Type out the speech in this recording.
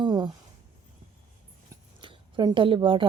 ಫ್ರಂಟಲ್ಲಿ border.